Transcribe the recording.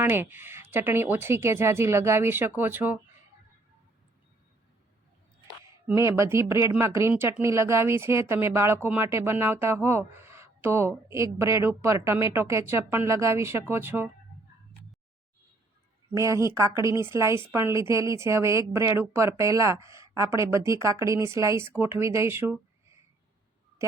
પ્રમાણે ચટણી ઓછી કે ઝાઝી લગાવી શકો છો. મેં બધી બ્રેડમાં ગ્રીન ચટણી લગાવી છે. તમે બાળકો માટે બનાવતા હો તો એક બ્રેડ ઉપર ટમેટો કેચઅપ પણ લગાવી શકો છો. મેં અહીં કાકડીની સ્લાઇસ પણ લીધેલી છે. હવે એક બ્રેડ ઉપર પહેલાં આપણે બધી કાકડીની સ્લાઇસ ગોઠવી દઈશું.